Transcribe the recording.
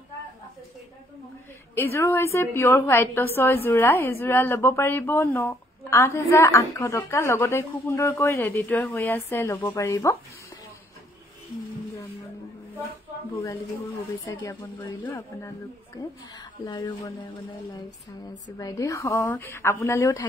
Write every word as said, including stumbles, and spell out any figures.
এইযোৰ হৈছে পিয়ৰ হোৱাইট টচৰ যোৰা। এইযোৰা ল'ব পাৰিব ন আঠ হেজাৰ আঠশ টকা। লগতে খুব সুন্দৰকৈ ৰেডি টু হৈ আছে, ল'ব পাৰিব। ভোগালী বিহুৰ শুভেচ্ছা জ্ঞাপন কৰিলোঁ। আপোনালোকে লাৰু বনাই বনাই লাইভ চাই আছো বাইদেউ। অঁ, আপোনালোকেও।